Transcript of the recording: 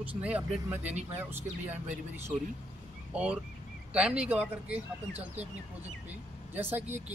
कुछ नए अपडेट मैं दे नहीं पाया, उसके लिए I am very very sorry. और टाइम नहीं गवा करके अपन चलते हैं अपने प्रोजेक्ट पे। जैसा कि ये।